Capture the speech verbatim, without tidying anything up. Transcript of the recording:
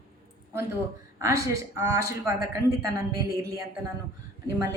ಒಂದು ಆಶೀಶ್ ಆಶೀರ್ವಾದ ಖಂಡಿತ ನನ್ನ ಮೇಲೆ ಇರಲಿ ಅಂತ ನಾನು ನಿಮ್ಮಲ್ಲಿ.